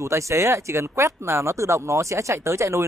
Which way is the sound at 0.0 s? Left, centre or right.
Right.